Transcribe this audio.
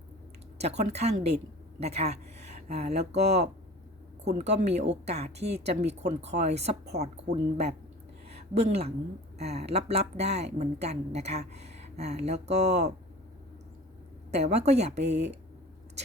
จะค่อนข้างเด่นนะคะ แล้วก็ คุณก็มีโอกาสที่จะมีคนคอย support คุณแบบ เบื้องหลัง ลับๆได้เหมือนกันนะคะ แล้วก็ แต่ว่าก็อย่าไป